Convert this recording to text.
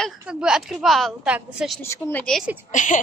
Их как бы открывал так, достаточно секунд на 10.